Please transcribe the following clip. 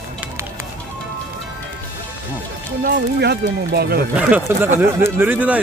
こんな海入ってもんばっかり。なんか濡れてない。